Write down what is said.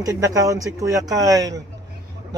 Kig nakaon si Kuya Kyle.